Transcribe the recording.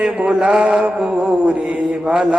બોલાવો રે વાલા.